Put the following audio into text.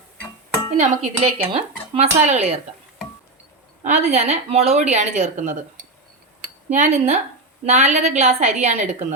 ഇനി നമുക്ക് ഇതിലേക്കങ്ങ് മസാലകൾ ചേർക്കാം. ആദ്യം ഞാൻ മുളക് പൊടിയാണ് ചേർക്കുന്നത്. ഞാനിന്ന് 4.5 ഗ്ലാസ് അരിയാണ് എടുക്കുന്നത്.